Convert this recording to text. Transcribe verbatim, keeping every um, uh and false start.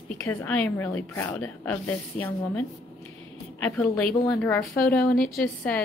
Because I am really proud of this young woman. I put a label under our photo and it just says,